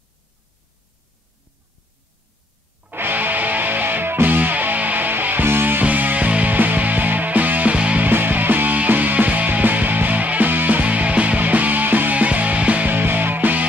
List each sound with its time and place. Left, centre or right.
2.9 s music: right
5.9 s music: right
7.7 s music: right
8.0 s music: right